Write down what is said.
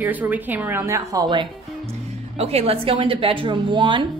Here's where we came around that hallway. Okay, let's go into bedroom one.